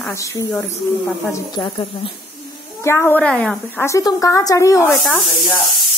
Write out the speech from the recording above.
आशवी और उसके पापा जी क्या कर रहे हैं, क्या हो रहा है यहाँ पे? आशवी तुम कहाँ चढ़ी हो बेटा?